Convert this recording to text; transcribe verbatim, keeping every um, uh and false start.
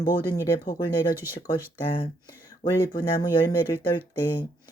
모든 일에 복을 내려주실 것이다. 올리브나무 열매를 떨 때.